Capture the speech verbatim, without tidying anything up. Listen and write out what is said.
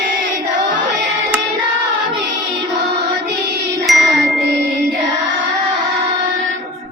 দয়াল নবী মদিনাতে যান।